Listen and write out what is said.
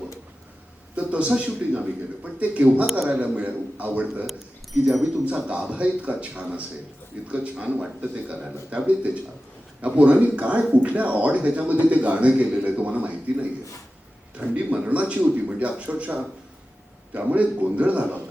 तर तसं शूटिंग आम्ही केलं. पण ते केव्हा करायला आवडतं की ज्यावेळी तुमचा गाभा इतका छान असेल, इतकं छान वाटतं ते करायला, त्यावेळी ते छान. या पोरांनी काय कुठल्या ऑड ह्याच्यामध्ये ते गाणं केलेलं आहे तुम्हाला माहिती नाही आहे. थंडी मरणाची होती, म्हणजे अक्षरशः, त्यामुळे गोंधळ झाला होता.